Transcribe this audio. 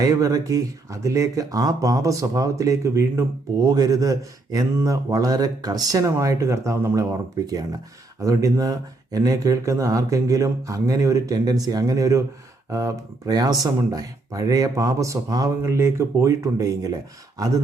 അയവിറക്കി അതിലേക്ക്, ആ പാപ സ്വഭാവത്തിലേക്ക് വീണ്ടും പോകരുത് എന്ന് വളരെ കർശനമായിട്ട് കർത്താവ് നമ്മളെ ഓർമ്മിപ്പിക്കുകയാണ്. അതുകൊണ്ട് ഇന്ന് എന്നെ കേൾക്കുന്ന ആർക്കെങ്കിലും അങ്ങനെ ഒരു ടെൻഡൻസി, അങ്ങനെ ഒരു പ്രയാസമുണ്ടായി പഴയ പാപ സ്വഭാവങ്ങളിലേക്ക് പോയിട്ടുണ്ടെങ്കിൽ അത്